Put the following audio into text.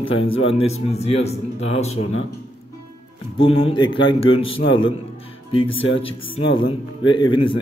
Tarihinizi ve anne isminizi yazın. Daha sonra bunun ekran görüntüsünü alın, bilgisayar çıktısını alın ve evinizin